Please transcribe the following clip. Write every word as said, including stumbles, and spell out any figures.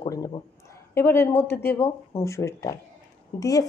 করে নেব। এবার এর মধ্যে দেব মুসুরের ডাল দিয়ে।